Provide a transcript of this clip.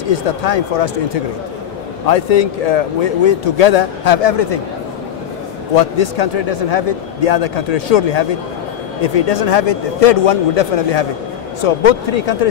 Is the time for us to integrate. I think we together have everything. What this country doesn't have it, the other country surely have it. If it doesn't have it, the third one will definitely have it. So both three countries.